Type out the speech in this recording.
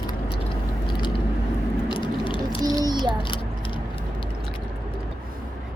Chichirya.